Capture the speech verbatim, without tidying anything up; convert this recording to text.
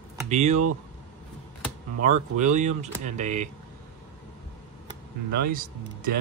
Beal, Mark Williams, and a nice